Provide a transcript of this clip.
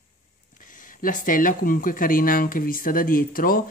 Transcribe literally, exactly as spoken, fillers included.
La stella comunque carina anche vista da dietro.